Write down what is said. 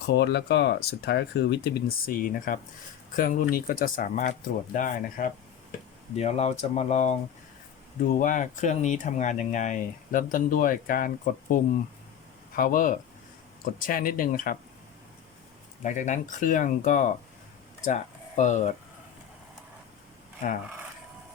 โคสแล้วก็สุดท้ายก็คือวิตามินซีนะครับ เครื่องรุ่นนี้ก็จะสามารถตรวจได้นะครับ เดี๋ยวเราจะมาลอง ดูว่าเครื่องนี้ทำงานยังไง เริ่มต้นด้วยการกดปุ่ม power กดแช่นิดนึงนะครับ หลังจากนั้นเครื่องก็ จะเปิด